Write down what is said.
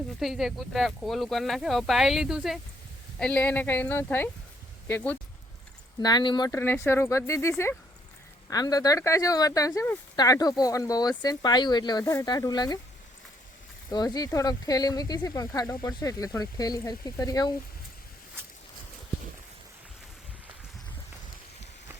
થઈ જાય, કૂતરા ઓલું કરી નાખે. હવે પાઈ લીધું છે એટલે એને કંઈ ન થાય કે નાની મોટરને શરૂ કરી દીધી છે. આમ તો તડકા જેવું વાતાવરણ છે, ટાઢો પવન બહુ જ છે ને પાયું એટલે વધારે ટાઢું લાગે. તો હજી થોડોક ઠેલી મૂકી છે, પણ ખાડો પડશે એટલે થોડીક ઠેલી હરખી કરી આવું.